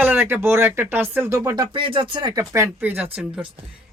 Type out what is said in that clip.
Colour একটা বড় একটা টার্সেল দোপাট্টা পেয়ে যাচ্ছেন, একটা প্যান্ট পেয়ে যাচ্ছেন ভিউয়ার্স।